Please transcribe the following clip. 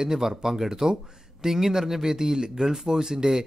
എന്നിവർ പങ്കെടുത്തു. തിങ്ങി നിറഞ്ഞ വേദിയിൽ ഗൾഫ് വോയ്സിന്റെ.